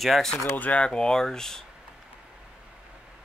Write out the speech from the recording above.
Jacksonville Jaguars.